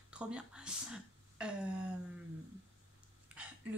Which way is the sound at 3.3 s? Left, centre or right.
Centre.